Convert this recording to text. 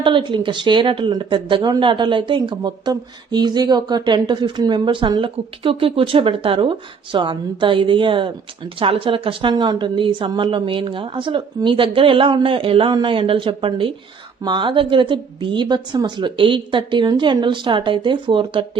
ఆటోలు ఇట్లా ఇంకా షేర్ ఆటోలు ఉంటాయి. పెద్దగా ఉండే ఆటోలు అయితే ఇంకా మొత్తం ఈజీగా ఒక 10 to 15 members అందులో కుక్కి కుక్కి కూర్చోబెడతారు. సో అంత ఇదిగా అంటే చాలా చాలా కష్టంగా ఉంటుంది ఈ సమ్మర్లో మెయిన్గా. అసలు మీ దగ్గర ఎలా ఉన్నాయి ఎండలు చెప్పండి. మా దగ్గర అయితే బీభత్సం అసలు. 8:30 నుంచి ఎండలు స్టార్ట్ అయితే 4:30.